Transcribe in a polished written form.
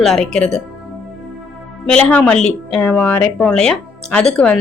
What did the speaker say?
அரைக்கிறது. மிளகா மல்லி அரைப்போம் இல்லையா, அதுக்கு.